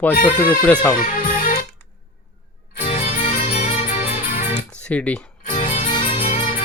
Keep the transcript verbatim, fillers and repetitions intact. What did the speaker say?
পঁয়ষট্টির উপরে sound. CD.